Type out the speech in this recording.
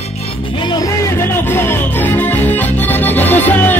En los Reyes del Afro. Ya tú sabes.